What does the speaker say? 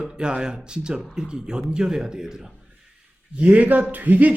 야야 진짜로 이렇게 연결해야 돼, 얘들아. 얘가 되게.